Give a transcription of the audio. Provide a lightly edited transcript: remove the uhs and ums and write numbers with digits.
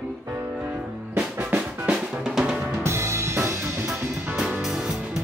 (no speech)